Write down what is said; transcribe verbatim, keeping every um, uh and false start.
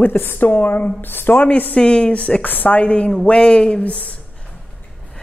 With the storm, stormy seas, exciting waves.